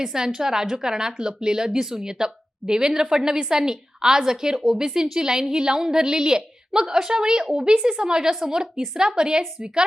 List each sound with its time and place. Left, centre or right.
0.0 s a woman's voice: centre